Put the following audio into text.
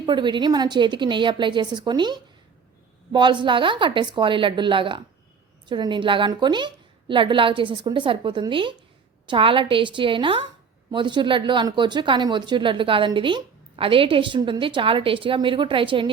ఇప్పుడు వీటిని మనం చేతికి నెయ్యి అప్లై చేసేసుకొని బాల్స్ లాగా కట్టేసుకోవాలి, లడ్డుల్లాగా. చూడండి, ఇలాగా అనుకొని లడ్డులాగా చేసేసుకుంటే సరిపోతుంది. చాలా టేస్టీ అయిన మోతిచూర్ లడ్లు అనుకోవచ్చు, కానీ మోతిచూర్ లడ్లు కాదండి ఇది. అదే టేస్ట్ ఉంటుంది, చాలా టేస్టీగా. మీరు కూడా ట్రై చేయండి.